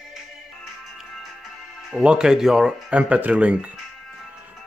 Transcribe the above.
Locate your MP3 link.